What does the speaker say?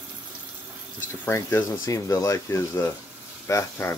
Mr. Frank doesn't seem to like his bath time.